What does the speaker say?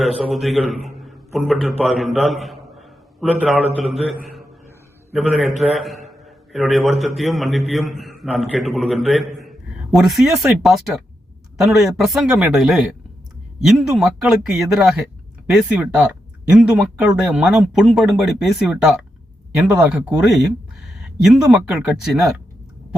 சகோதரிகள் புண்பட்டிருப்பார்கள் என்றால் உள்ளத்தின் ஆழத்திலிருந்து நிபந்தனையற்ற என்னுடைய வருத்தத்தையும் மன்னிப்பையும் நான் கேட்டுக்கொள்கின்றேன். ஒரு சிஎஸ்ஐ பாஸ்டர் தன்னுடைய பிரசங்க மேடையிலே இந்து மக்களுக்கு எதிராக பேசிவிட்டார், இந்து மக்களுடைய மனம் புண்படும்படி பேசிவிட்டார் என்பதாக கூறி இந்து மக்கள் கட்சியினர்.